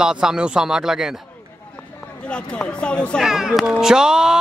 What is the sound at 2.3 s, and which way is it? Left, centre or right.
Speech, centre.